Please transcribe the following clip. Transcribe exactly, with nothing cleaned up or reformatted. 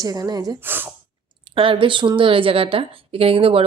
এখানে এই যে, আর বেশ সুন্দর এই জায়গাটা। এখানে কিন্তু বড়।